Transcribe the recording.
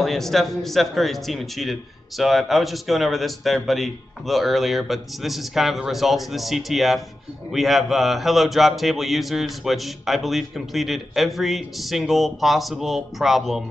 You know, Steph Curry's team had cheated. So I was just going over this with everybody a little earlier, but so this is kind of the results of the CTF. We have Hello Droptable users, which I believe completed every single possible problem.